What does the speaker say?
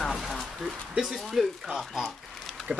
This is blue car park. Go